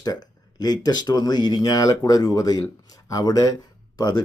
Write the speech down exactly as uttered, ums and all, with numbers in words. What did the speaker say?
Latest വന്നത് ഇരിങ്ങാലക്കുട രൂപതയിൽ. അവിടെ അത്.